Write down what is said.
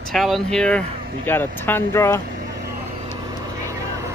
Talon here. We got a Tundra.